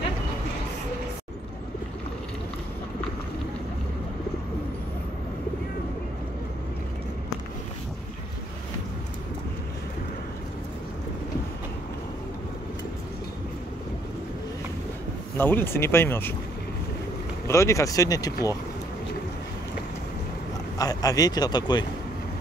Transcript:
На улице не поймешь. Вроде как сегодня тепло. А ветер такой.